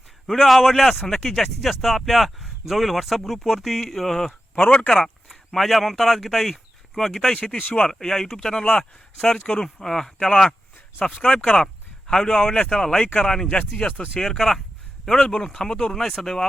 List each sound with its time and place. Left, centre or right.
0.3 s speech: centre
1.0 s speech: centre
1.3 s speech: centre
4.5 s speech: left
4.9 s speech: centre
5.5 s speech: centre
7.5 s speech: left
7.9 s speech: centre
11.0 s speech: left; by 16.5 s centre